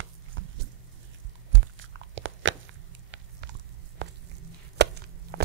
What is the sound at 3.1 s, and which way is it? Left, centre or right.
Walk, right.